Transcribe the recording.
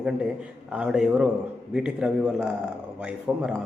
ఎందుకంటే ఆవిడ ఎవరో బీటెక్ రవి వాళ్ళ వైఫ్ మరి.